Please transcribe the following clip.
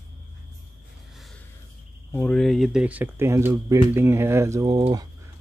और ये देख सकते हैं जो बिल्डिंग है जो।